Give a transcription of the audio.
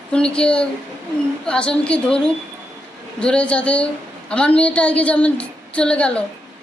খুনিকে, আসামিকে ধরুক, ধরে যাতে আমার মেয়েটা আজকে যেমন চলে গেল।